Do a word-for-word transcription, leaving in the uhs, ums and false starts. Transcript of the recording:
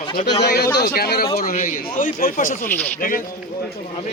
ছোট জায়গায় তো ক্যামেরা বড় হয়ে গেছে। ওই ওই পাশে চলে যাও।